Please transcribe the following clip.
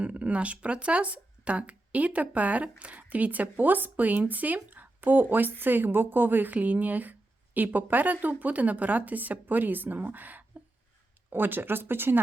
Наш процес. Так, і тепер, дивіться, по спинці, по ось цих бокових лініях і попереду буде набиратися по-різному. Отже, розпочинаємо.